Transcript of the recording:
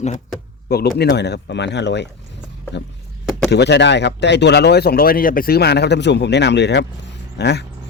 นะครับบวกลบนิดหน่อยนะครับ ประมาณ500ครับ ถือว่าใช้ได้ครับ แต่ไอตัวละ100 200นี่จะไปซื้อมานะครับท่านผู้ชมผมแนะนำเลยนะครับ นะ